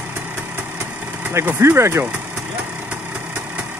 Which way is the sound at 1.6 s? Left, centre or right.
Right.